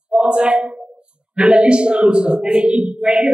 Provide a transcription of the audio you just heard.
अब चाहिँ हामीलाई लिस्ट बनाउनु छ, यानि कि टोयलेट।